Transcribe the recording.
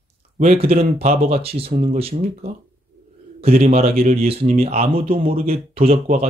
왜 그들은 바보같이 속는 것입니까? 그들이 말하기를 예수님이 아무도 모르게 도적과